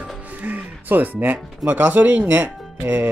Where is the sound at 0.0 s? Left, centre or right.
Right.